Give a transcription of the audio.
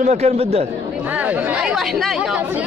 المكان بالذات. ايوا حنايا.